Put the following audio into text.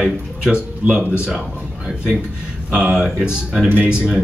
I just love this album. I think it's an amazing.